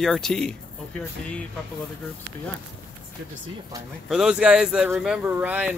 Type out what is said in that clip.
OPRT, a couple other groups, but yeah, it's good to see you finally. For those guys that remember Ryan,